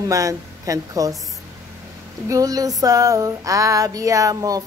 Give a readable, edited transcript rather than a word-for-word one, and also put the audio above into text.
Man can curse. Gúlùsọ abiyamọ.